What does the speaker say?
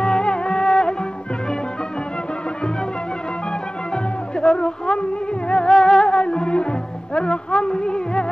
ارحمني يا قلبي، ارحمني.